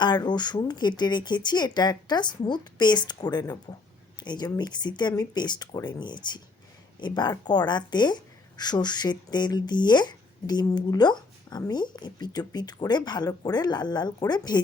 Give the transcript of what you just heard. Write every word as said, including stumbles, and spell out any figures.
আর রসুন কেটে রেখেছি, এটা একটা স্মুথ পেস্ট করে নেব। এই যে মিক্সিতে আমি পেস্ট করে নিয়েছি। এবার কড়াতে সর্ষের তেল দিয়ে ডিমগুলো আমি এপিট ওপিট করে ভালো করে লাল লাল করে ভেজে।